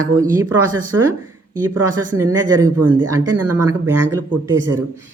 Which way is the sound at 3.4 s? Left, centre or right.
Right.